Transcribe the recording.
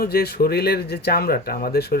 যে শরীরের যে চামড়াটা, আমাদের শরীর।